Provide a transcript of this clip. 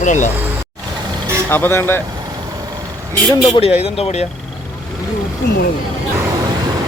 ഇവിടെ ഉള്ള. അപ്പോൾ വേണ്ട, ഇതെന്താ പൊടിയാ? ഇതെന്താ പൊടിയാ? ഉപ്പും മുളകും.